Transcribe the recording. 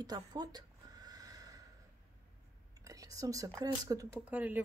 Pot. Le lăsăm să crească, după care le